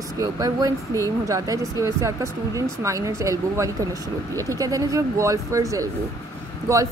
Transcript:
के ऊपर वो इन्फ्लेम हो जाता है, जिसकी वजह से आपका students miners elbow वाली कंडीशन होती है, ठीक है। Then is your golfer's elbow.